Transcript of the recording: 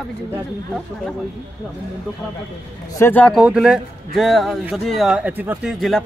ସେ ଯାହା କହୁଥିଲେ ଯେ ଯଦି ଏଥିପ୍ରତି ଜିଲ୍ଲା।